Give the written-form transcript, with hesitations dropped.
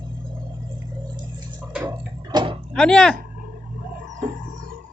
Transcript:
เอาเนี่ย